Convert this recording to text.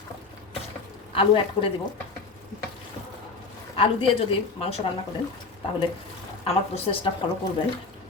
আলু অ্যাড করে দিব। আলু দিয়ে যদি মাংস রান্না করেন তাহলে আমার প্রসেসটা ফলো করবেন।